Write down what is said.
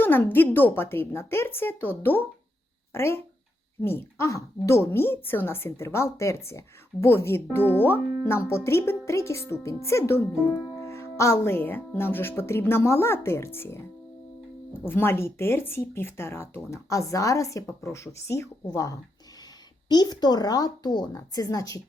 Нам від до потрібна терція, то до, ре, мі. Ага, до, мі – це у нас інтервал терція, бо від до нам потрібен третій ступінь, це до мі. Але нам же ж потрібна мала терція. В малій терції 1,5 тона. А зараз я попрошу всіх, увага! 1,5 тона – це значить